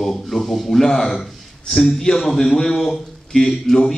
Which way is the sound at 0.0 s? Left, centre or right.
Centre.